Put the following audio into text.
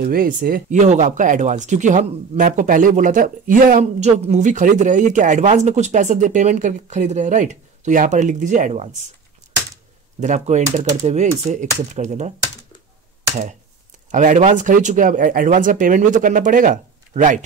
हुए इसे, ये होगा आपका एडवांस, क्योंकि मैं आपको पहले ही बोला था ये हम जो मूवी खरीद रहे हैं ये क्या एडवांस में कुछ पैसा पेमेंट करके खरीद रहे हैं, राइट। तो यहाँ पर लिख दीजिए एडवांस, then आपको एंटर करते हुए इसे एक्सेप्ट कर देना है। अब एडवांस खरीद चुके हैं, अब एडवांस का पेमेंट भी तो करना पड़ेगा, राइट।